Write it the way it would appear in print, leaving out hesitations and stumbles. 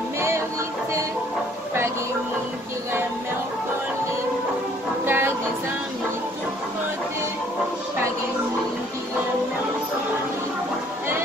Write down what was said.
Merite. Pa gen moun ki renmen w kon li. Ou ka gen zanmi tout kote. Pa gen moun ki renmen w kon li.